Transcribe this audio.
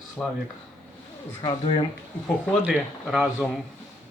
Славік, згадуємо походи разом.